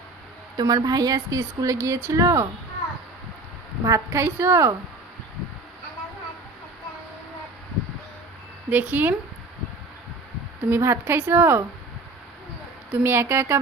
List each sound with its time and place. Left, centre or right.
0.5 s a woman's voice: right
3.8 s a woman's voice: right
8.7 s speech: right
10.7 s a woman's voice: right
11.0 s a woman's voice: right
12.9 s a woman's voice: right